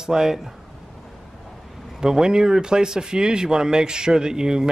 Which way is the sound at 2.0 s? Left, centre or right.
Centre.